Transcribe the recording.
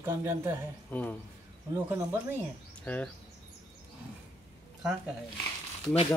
काम जानता है। उन लोगों का नंबर नहीं है? है। कहाँ का है? तो मैं।